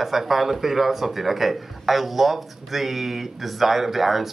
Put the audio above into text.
Yes, I finally figured out something. Okay, I loved the design of the Iron